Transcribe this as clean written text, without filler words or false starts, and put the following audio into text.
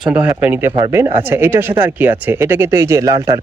পছন্দ হয় আপনি নিতে পারবেন। আচ্ছা, এটার সাথে আর কি আছে? এটা কিন্তু এই যে লালটার।